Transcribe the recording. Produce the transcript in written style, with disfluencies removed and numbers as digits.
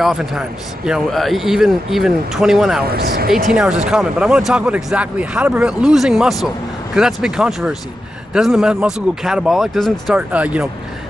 Oftentimes, you know, even 21 hours, 18 hours is common. But I want to talk about exactly how to prevent losing muscle, because that's a big controversy. Doesn't the muscle go catabolic? Doesn't it start, you know,